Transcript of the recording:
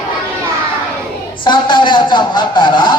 साताऱ्याचा म्हातारा.